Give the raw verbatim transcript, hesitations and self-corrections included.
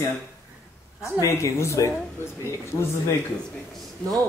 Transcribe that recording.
Speaking Uzbek. ウズベク。 No.